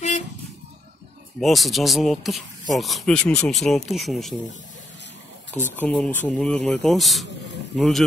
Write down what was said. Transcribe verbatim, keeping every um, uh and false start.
Баасы жазылып атыптыр. А, кырк беш миң сом сурап атыптыр ушул машина. Кызыккандар болсо, номерин айтабыз. Ноль.